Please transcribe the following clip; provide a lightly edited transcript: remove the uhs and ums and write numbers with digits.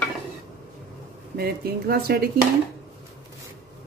मैंने 3 गिलास रेडी किए हैं।